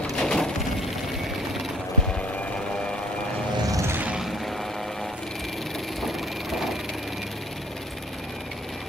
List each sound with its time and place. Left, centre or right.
0.2 s wood: centre
5.9 s vehicle: centre